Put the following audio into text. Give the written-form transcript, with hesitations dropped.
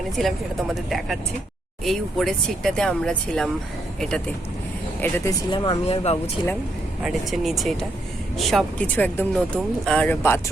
ছিলাম সেটা তোমাদের দেখাচ্ছি। এই উপরের সিটটাতে আমরা ছিলাম, এটাতে ছিলাম আমি আর বাবু ছিলাম। আর হচ্ছে নিচে এটা সব কিছু একদম নতুন। আর বাথরুম।